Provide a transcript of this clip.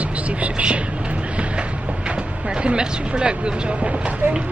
Stiefzusje. Maar ik vind hem echt super leuk. Ik wil hem zelf ook.